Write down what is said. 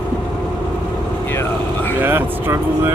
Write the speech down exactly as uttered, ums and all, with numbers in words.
Yeah. Yeah, struggle there.